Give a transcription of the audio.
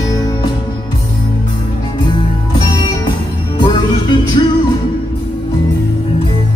World has been true.